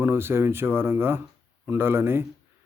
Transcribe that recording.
సేవించే వారంగా ఉండాలని.